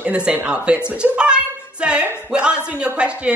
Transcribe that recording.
In the same outfits, which is fine. So we're answering your questions.